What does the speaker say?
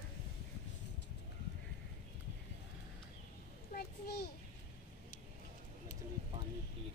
मछली। मछली पानी पी।